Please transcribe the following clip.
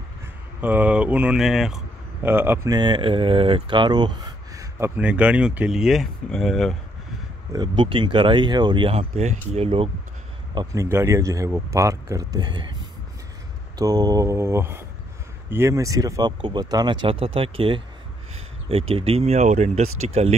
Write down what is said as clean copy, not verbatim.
उन्होंने अपने कारों, अपने गाड़ियों के लिए बुकिंग कराई है और यहाँ पे ये लोग अपनी गाड़ियाँ जो है वो पार्क करते हैं। तो ये मैं सिर्फ़ आपको बताना चाहता था कि एकेडमिया और इंडस्ट्री का लिंक।